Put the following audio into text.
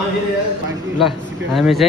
ल हामी चाहिँ।